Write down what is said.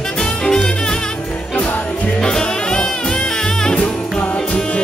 Nobody cares at all.